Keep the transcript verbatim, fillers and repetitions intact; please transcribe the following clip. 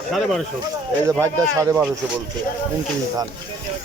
সাড়ে বারোশো। এই যে ভাইটা সাড়ে বারোশো বলছে, উনত্রিশ ধান।